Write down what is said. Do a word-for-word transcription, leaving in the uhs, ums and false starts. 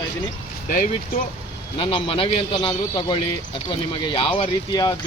ಇದ್ದೀನಿ. ದಯವಿಟ್ಟು ನನ್ನ ಮನವಿ ಅಂತನಾದರೂ ತಗೊಳ್ಳಿ ಅಥವಾ ನಿಮಗೆ ಯಾವ ರೀತಿಯ.